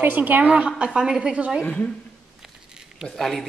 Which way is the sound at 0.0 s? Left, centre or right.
Right.